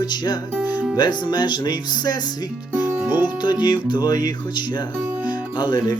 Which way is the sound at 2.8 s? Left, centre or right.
Left.